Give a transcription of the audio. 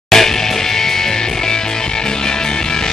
(no speech)